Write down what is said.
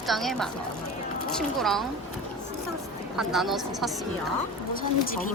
장에 10,000원. 친구랑 반 나눠서 샀습니다. 무선지.